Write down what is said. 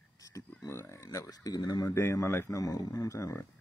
Stupid mud. I ain't never speaking to them a day in my life no more. You know what I'm saying?